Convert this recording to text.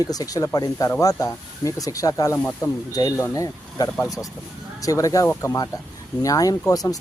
మీకు శిక్షలు పడిన తర్వాత మీకు శిక్షాకాలం మొత్తం జైల్లోనే గడపాల్సి వస్తుంది. చివరిగా ఒక్క మాట, న్యాయం కోసం.